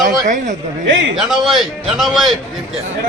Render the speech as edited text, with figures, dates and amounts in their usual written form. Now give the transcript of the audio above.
80, 80.